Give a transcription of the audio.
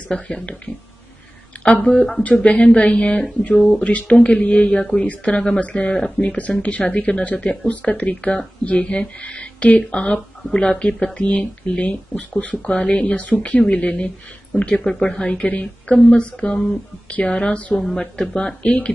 इसका ख्याल रखें। अब जो बहन भाई हैं जो रिश्तों के लिए या कोई इस तरह का मसला है, अपनी पसंद की शादी करना चाहते हैं, उसका तरीका ये है कि आप गुलाब की पत्तियां लें, उसको सुखा लें या सूखी हुई ले लें, उनके ऊपर पढ़ाई करें। कम अज़ कम 1100 मरतबा एक।